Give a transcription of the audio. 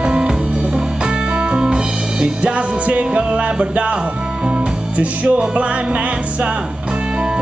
It doesn't take a Labrador to show a blind man's son.